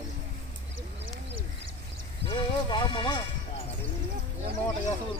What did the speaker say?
ఏ బాబు మామ, ఏం మామ?